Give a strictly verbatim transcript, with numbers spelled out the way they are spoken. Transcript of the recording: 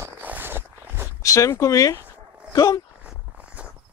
Sam, kom hier. Kom.